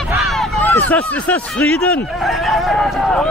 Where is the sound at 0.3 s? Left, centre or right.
Centre.